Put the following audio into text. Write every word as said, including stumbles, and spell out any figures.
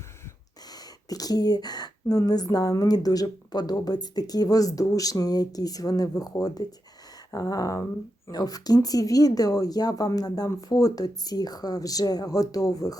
Такі, ну не знаю, мені дуже подобаються, такі воздушні якісь вони виходять. В кінці відео я вам надам фото цих вже готових.